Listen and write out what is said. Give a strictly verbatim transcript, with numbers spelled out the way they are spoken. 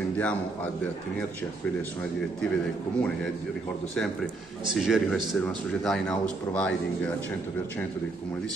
Tendiamo ad attenerci a quelle che sono le direttive del Comune, che ricordo sempre Sigerico essere una società in house providing al cento per cento del Comune di